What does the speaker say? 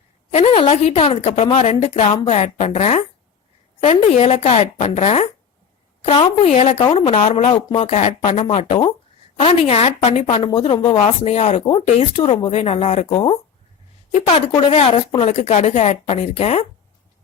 எண்ணெய் நல்லா ஹீட் ஆனதுக்கப்புறமா 2 கிராம்பு ஆட் பண்ணுறேன். 2 ஏலக்காய் ஆட் பண்ணுறேன். கிராம்பும் ஏலக்காவும் நம்ம நார்மலாக உப்புமாக்கு ஆட் பண்ண மாட்டோம். ஆனால் நீங்கள் ஆட் பண்ணி பண்ணும்போது ரொம்ப வாசனையாக இருக்கும், டேஸ்ட்டும் ரொம்பவே நல்லாயிருக்கும். இப்போ அது கூடவே அரை ஸ்பூன் அளவுக்கு கடுகு ஆட் பண்ணியிருக்கேன்.